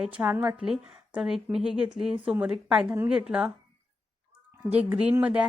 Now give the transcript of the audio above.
छान वाटली. तर एक मी ही घेतली. समोर एक पायदान घेतलं जे ग्रीनमध्ये.